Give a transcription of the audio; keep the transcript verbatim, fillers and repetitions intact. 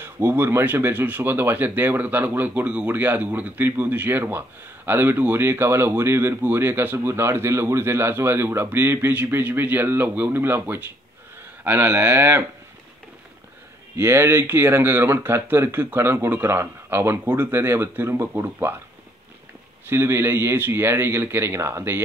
ஒவ்வொரு மனுஷன் பேர் சொல்லி சுகந்த வாசனை தேவனுக்கு தனக்குள்ள கொடுக்க கொடுக்க அது உனக்கு திருப்பி வந்து சேருமா. அதை விட்டு ஒரே கவலை, ஒரே வெறுப்பு, ஒரே கசப்பு, நாடு தெரியல, ஊடு தெரியல, அசவாதி அப்படியே பேசி பேசி பேசி எல்லாம் ஒன்றுமில்லாமல் போச்சு. அதனால ஏழைக்கு இறங்குகிறவன் கர்த்தருக்கு கடன் கொடுக்கிறான். அவன் கொடுத்ததை அவர் திரும்ப கொடுப்பார். சிலுவையில இயேசு ஏழைகளுக்கு இறங்கினார். அந்த